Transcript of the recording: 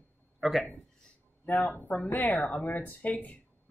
Okay, now from there, I'm going to take